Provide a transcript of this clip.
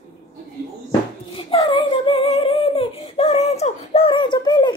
Lorenzo Pellegrini! Lorenzo Pellegrini!